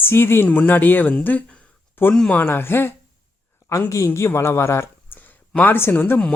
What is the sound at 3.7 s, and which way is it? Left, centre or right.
Speech, left.